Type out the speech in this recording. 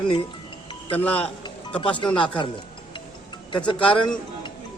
त्यांना तपासणं नाकारलं. त्याचं कारण.